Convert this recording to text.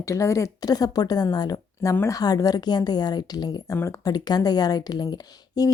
മറ്റുള്ളവർ എത്ര സപ്പോർട്ട് തന്നാലും നമ്മൾ ഹാർഡ് വർക്ക് ചെയ്യാൻ തയ്യാറായിട്ടില്ലെങ്കിൽ, നമ്മൾ പഠിക്കാൻ തയ്യാറായിട്ടില്ലെങ്കിൽ ഈ